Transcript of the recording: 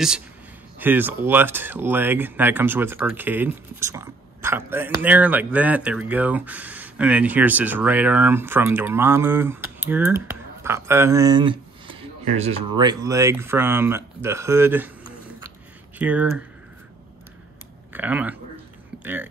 His left leg that comes with Arcade. Just want to pop that in there like that. There we go. And then here's his right arm from Dormammu here. Pop that in. Here's his right leg from the Hood here. Come on. There.